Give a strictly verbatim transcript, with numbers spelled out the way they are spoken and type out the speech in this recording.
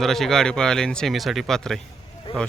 अशी गाडी पळाली आणि सेमीसाठी पात्र आहे. पाहू.